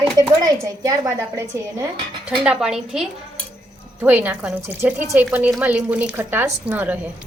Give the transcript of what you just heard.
રીતે ગળાઈ જાય ત્યારબાદ આપણે છે એને ઠંડા પાણીથી ધોઈ નાખવાનું છે, જેથી છે એ પનીરમાં લીંબુની ખટાશ ન રહે.